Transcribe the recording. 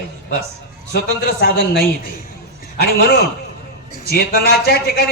बस, स्वतंत्र साधन नाही ते. आणि म्हणून चेतनाच्या ठिकाणी.